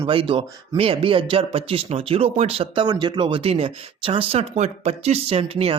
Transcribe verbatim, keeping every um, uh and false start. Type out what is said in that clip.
વાયદો મે બે હજાર પચીસનો ઝીરો પોઈન્ટ સત્તાવન જેટલો વધીને છાસઠ પોઈન્ટ પચીસ સેન્ટની.